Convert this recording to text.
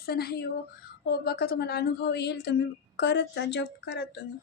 असं नाही हो. हो बघा, तुम्हाला अनुभव येईल, तुम्ही करत जा, जप करा तुम्ही.